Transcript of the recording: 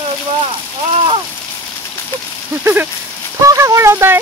오지 마. 아! 펑 하고 올라온다.